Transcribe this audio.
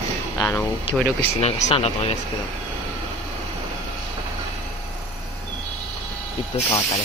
協力してなんかしたんだと思いますけど。一風変わった。